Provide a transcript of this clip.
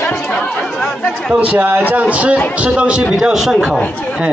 动起来，这样吃东西比较顺口。嘿。